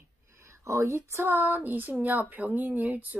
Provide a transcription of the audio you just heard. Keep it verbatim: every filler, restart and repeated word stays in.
어, 이천이십 년 병인일주.